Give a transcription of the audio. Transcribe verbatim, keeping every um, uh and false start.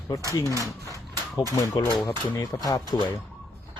รถวิ่ง หกหมื่นกิโลครับตัวนี้สภาพสวย